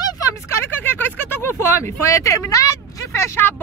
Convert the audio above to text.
Com fome, escolhe qualquer coisa que eu tô com fome. Foi terminar de fechar a